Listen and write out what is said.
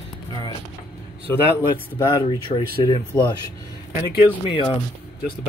All right, so that lets the battery tray sit in flush, and it gives me just about.